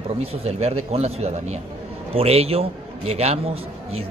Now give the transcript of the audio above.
Compromisos del Verde con la ciudadanía. Por ello, llegamos y